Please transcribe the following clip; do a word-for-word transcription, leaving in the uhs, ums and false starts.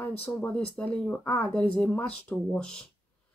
Somebody is telling you, ah, there is a match to watch.